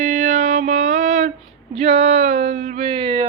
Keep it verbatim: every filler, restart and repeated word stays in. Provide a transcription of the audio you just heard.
আমার জ্বলবে।